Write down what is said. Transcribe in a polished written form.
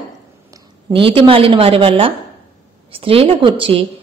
నీతి మాలిన వారి వల్ల, స్త్రీల గూర్చి.